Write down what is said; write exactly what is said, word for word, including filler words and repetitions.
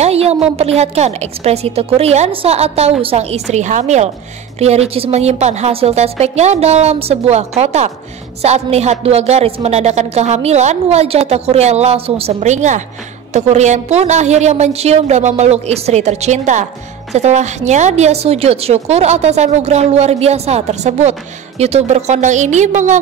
Yang memperlihatkan ekspresi Teuku Ryan saat tahu sang istri hamil. Ria Ricis menyimpan hasil tes packnya dalam sebuah kotak. Saat melihat dua garis menandakan kehamilan, wajah Teuku Ryan langsung semringah. Teuku Ryan pun akhirnya mencium dan memeluk istri tercinta. Setelahnya dia sujud syukur atas anugerah luar biasa tersebut. YouTuber kondang ini mengaku